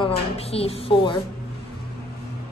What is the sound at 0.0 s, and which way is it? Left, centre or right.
A woman's voice, centre.